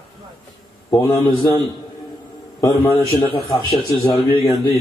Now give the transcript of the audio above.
Bolamizdan bir mana shunaqa qaqshatchi zarba yeganda.